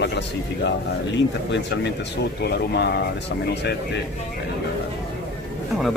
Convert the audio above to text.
La classifica, l'Inter potenzialmente sotto, la Roma adesso a meno 7. È una